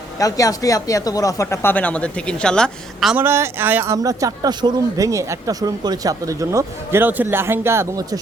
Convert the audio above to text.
কালকে আসলেই আপনি এত বড় অফারটা পাবেন আমাদের থেকে ইনশাল্লাহ। আমরা চারটা শোরুম ভেঙে একটা শোরুম করেছি আপনাদের জন্য, যেটা হচ্ছে লেহেঙ্গা এবং হচ্ছে।